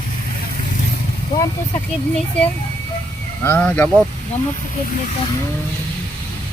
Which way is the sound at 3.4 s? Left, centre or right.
Centre.